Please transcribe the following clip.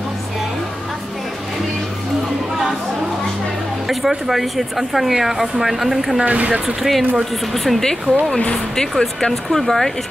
Ich wollte, weil ich jetzt anfange ja auf meinen anderen Kanal wieder zu drehen, wollte ich so ein bisschen Deko und diese Deko ist ganz cool, weil ich